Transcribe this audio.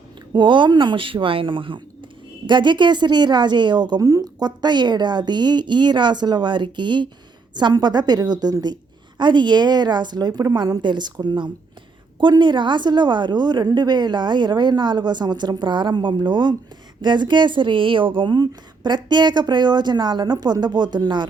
ఓం నమ శివాయ నమః. గజకేసరి రాజయోగం కొత్త ఏడాది ఈ రాసుల వారికి సంపద పెరుగుతుంది. అది ఏ ఏ రాశిలో ఇప్పుడు మనం తెలుసుకున్నాం. కొన్ని రాసుల వారు 2024 సంవత్సరం ప్రారంభంలో గజకేసరి యోగం ప్రత్యేక ప్రయోజనాలను పొందబోతున్నారు.